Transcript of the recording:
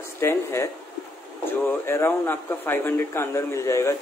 Stand है जो around आपका 500 का अंदर मिल जाएगा।